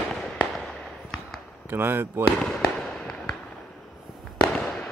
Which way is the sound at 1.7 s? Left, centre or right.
Right.